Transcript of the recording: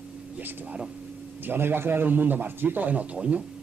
Y es claro, Dios no iba a crear un mundo marchito en otoño.